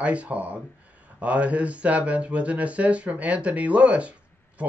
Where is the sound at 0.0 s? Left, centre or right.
Centre.